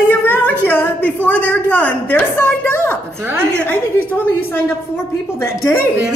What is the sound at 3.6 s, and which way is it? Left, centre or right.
Speech, left.